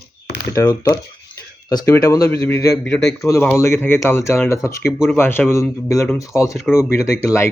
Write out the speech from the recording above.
এটার উত্তর। তো আজকে ভিডিওটা বন্ধু, ভিডিওটা একটু হলে ভালো লেগে থাকে তাহলে চ্যানেলটা সাবস্ক্রাইব করবে, পাশে bell button call set করবে, ভিডিওতে একটি লাইক।